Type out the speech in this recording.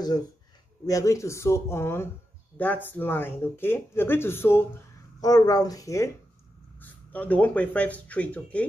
We are going to sew on that line, okay? We are going to sew all round here, the 1.5 straight, okay?